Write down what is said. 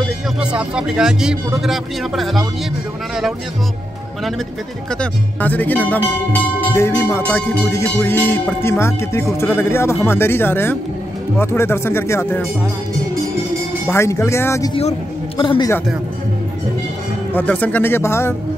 देखिए उसमें साफ साफ लिखा है कि फोटोग्राफी यहाँ पर अलाउड नहीं है, वीडियो बनाना अलाउड नहीं है, तो बनाने में दिक्कत ही दिक्कत है। यहाँ से देखिए नंदा देवी माता की पूरी की पूरी प्रतिमा कितनी खूबसूरत लग रही है। अब हम अंदर ही जा रहे हैं और थोड़े दर्शन करके आते हैं। भाई निकल गए हैं आगे की ओर और हम भी जाते हैं और दर्शन करने के बाद।